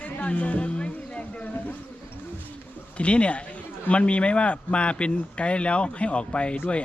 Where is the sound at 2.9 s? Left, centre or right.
Left.